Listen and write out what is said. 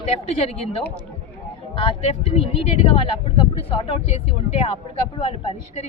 Theft జరిగిందో ఆ థెఫ్ట్ని ఇమీడియట్గా వాళ్ళు అప్పటికప్పుడు సార్ట్అవుట్ చేసి ఉంటే, అప్పటికప్పుడు వాళ్ళు పరిష్కరించి.